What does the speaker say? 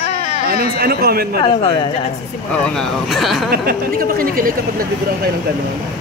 Anong comment mo? Ano ba yan? Oo nga, oo nga. Hindi ka ba kinikilig kapag nagbibiroan kayo ng gano'n?